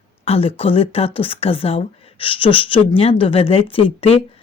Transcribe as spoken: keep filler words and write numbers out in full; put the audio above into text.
Але коли тато сказав, що щодня доведеться йти